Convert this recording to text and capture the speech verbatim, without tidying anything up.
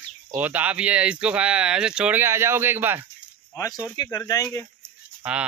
वो तो आप ये इसको खाया ऐसे छोड़ के आ जाओगे एक बार? हाँ, छोड़ के घर जाएंगे। हाँ।